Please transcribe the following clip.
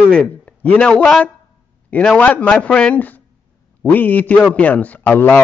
It. You know what? You know what, my friends? We Ethiopians, Allah.